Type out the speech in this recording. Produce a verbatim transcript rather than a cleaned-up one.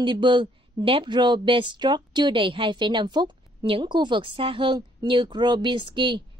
Dnipropetrovsk chưa đầy hai phẩy năm phút. Những khu vực xa hơn như Grobinsky.